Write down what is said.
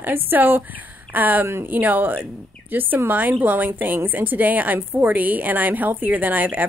So, you know, just some mind-blowing things. And today I'm 40 and I'm healthier than I've ever